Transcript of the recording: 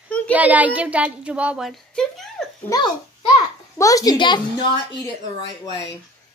Yeah, Daddy, give Daddy Jamal one. No, that. Most You did not eat it the right way.